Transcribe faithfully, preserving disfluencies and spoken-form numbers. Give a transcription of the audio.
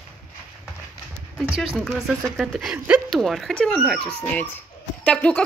Ты чё ж на глаза закатываешь? Да Тор, хотела батю снять. Так, ну-ка.